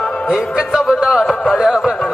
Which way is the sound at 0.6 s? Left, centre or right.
Centre.